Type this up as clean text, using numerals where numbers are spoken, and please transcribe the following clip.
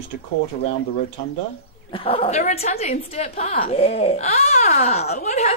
Used to court around the rotunda. The rotunda in Sturt Park. Yeah. Ah, what